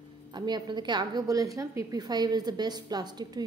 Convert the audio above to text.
আমি আপনাদেরকে আগেও বলেছিলাম PP5 is the best plastic to